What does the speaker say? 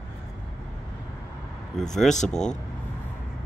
Reversible.